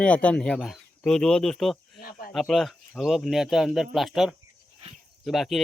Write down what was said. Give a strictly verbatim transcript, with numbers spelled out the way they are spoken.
હતા નહીં બા. તો જુઓ દોસ્તો, આપણે હવે નેચા અંદર પ્લાસ્ટર એ બાકી.